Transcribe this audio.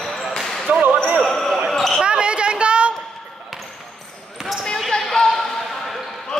中路一標。 8秒進攻。6秒進攻。